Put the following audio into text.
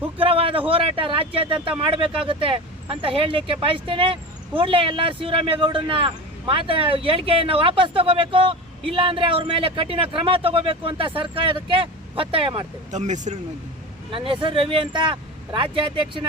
ಉಗ್ರವಾದ ಹೋರಾಟ ರಾಜ್ಯಾದ್ಯಂತ ಮಾಡಬೇಕಾಗುತ್ತೆ ಅಂತ ಹೇಳಲಿಕ್ಕೆ ಬಯಸ್ತೇನೆ. ಕೂಡಲೇ LR ಶಿವರಾಮೇಗೌಡರನ್ನ ಹೇಳಿಕೆಯನ್ನು ವಾಪಸ್ ತಗೋಬೇಕು, ಇಲ್ಲ ಅಂದ್ರೆ ಅವ್ರ ಮೇಲೆ ಕಠಿಣ ಕ್ರಮ ತಗೋಬೇಕು ಅಂತ ಸರ್ಕಾರಕ್ಕೆ ಒತ್ತಾಯ ಮಾಡ್ತೇವೆ. ತಮ್ಮ ಹೆಸರು? ನನ್ನ ಹೆಸರು ರವಿ ಅಂತ, ರಾಜ್ಯಾಧ್ಯಕ್ಷನ.